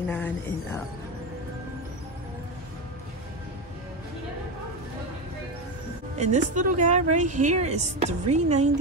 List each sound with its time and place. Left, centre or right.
0.1 s speech: centre
6.1 s a woman's voice: right